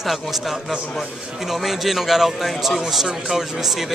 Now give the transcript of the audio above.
It's not going to stop nothing, but, you know, me and Geno got our thing too. When certain coverage we see,